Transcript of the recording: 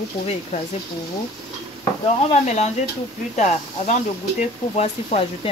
Vous pouvez écraser pour vous. Donc on va mélanger tout plus tard avant de goûter pour voir s'il faut ajouter.